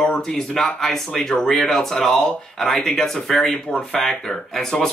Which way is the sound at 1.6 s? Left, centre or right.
Centre.